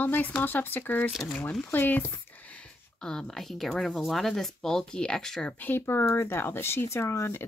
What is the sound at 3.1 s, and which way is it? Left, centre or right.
Speech, centre.